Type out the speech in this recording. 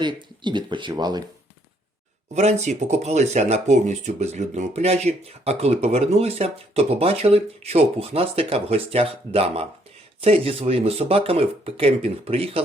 І відпочивали. Вранці покупалися на повністю безлюдному пляжі, а коли повернулися, то побачили, що у пухнастика в гостях дама. Це зі своїми собаками в кемпінг приїхали.